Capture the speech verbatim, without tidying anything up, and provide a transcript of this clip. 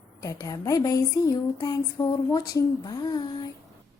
Tata, bye bye, see you, thanks for watching, bye.